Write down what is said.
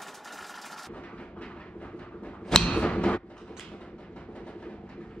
(no speech)